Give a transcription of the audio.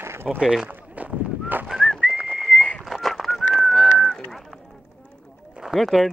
Okay. One, two. Your turn.